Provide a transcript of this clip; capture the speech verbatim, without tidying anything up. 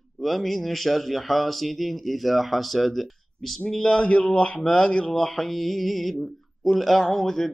ومن شر حاسد إذا حسد. بسم الله الرحمن الرحيم. قل أعوذ.